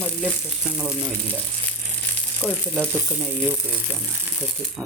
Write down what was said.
വലിയ പ്രശ്നങ്ങളൊന്നുമില്ല. കുഴപ്പമില്ലാത്തവർക്ക് നെയ്യ് ഉപയോഗിക്കാം. പറ്റും.